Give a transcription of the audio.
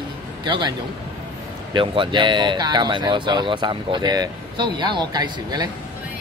幾多個人用？兩個人啫，加埋我細佬哥三個啫。所以而家我介紹嘅咧。